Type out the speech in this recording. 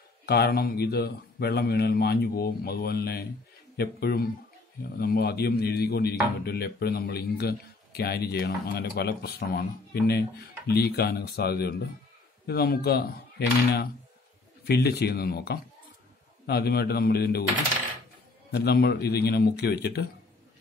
കാരണം ഇത് വെള്ളം വീണാൽ മാഞ്ഞു പോകും. അതുപോലെ തന്നെ എപ്പോഴും നമ്മൾ അധികം എഴുതിക്കൊണ്ടിരിക്കാൻ പറ്റില്ല, എപ്പോഴും നമ്മൾ ഇങ്ക് ക്യാരി ചെയ്യണം. അങ്ങനെ പല പ്രശ്നമാണ്. പിന്നെ ലീക്കാനും സാധ്യതയുണ്ട്. ഇത് നമുക്ക് എങ്ങനെ ഫില്ല് ചെയ്യുന്നത് നോക്കാം. ആദ്യമായിട്ട് നമ്മളിതിന്റെ ഊരി, എന്നിട്ട് നമ്മൾ ഇതിങ്ങനെ മുക്കി വെച്ചിട്ട്.